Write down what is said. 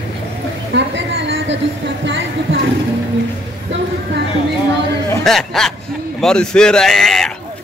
A pedalada dos papais do Parquinho são de fato memórias Mauriceira, é!